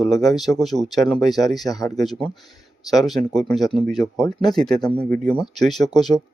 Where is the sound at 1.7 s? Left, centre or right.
Centre.